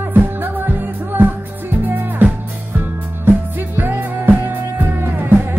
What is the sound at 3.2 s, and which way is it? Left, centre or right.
Music, right.